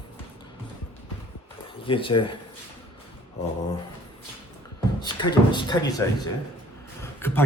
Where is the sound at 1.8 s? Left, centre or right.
Centre.